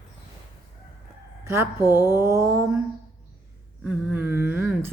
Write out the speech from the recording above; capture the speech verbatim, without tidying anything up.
ครับผม อืม